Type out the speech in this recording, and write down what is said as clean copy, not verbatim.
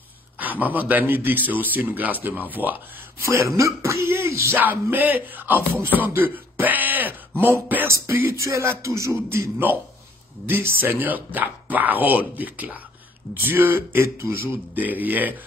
Ah, maman Dani dit que c'est aussi une grâce de m'avoir. Frère, ne priez jamais en fonction de Père. Mon Père spirituel a toujours dit non. Dis Seigneur, ta parole déclare. Dieu est toujours derrière.